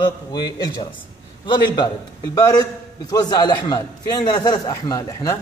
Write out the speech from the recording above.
والجرس. ظل البارد، البارد بتوزع الأحمال، في عندنا ثلاث احمال إحنا.